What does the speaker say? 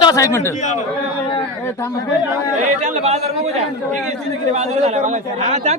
एक मिनिट. त्यांना बाजार बघू द्या. ठीक आहे, तिथे किती बाजार झाला बघायचा. हा.